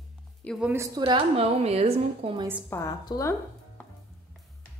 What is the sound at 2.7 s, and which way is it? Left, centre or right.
Speech, centre.